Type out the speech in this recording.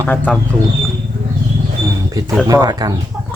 ให้ตามสูตร ผิดถูกไม่ว่ากัน